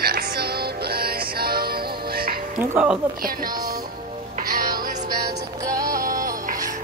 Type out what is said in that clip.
Look at all the peppers.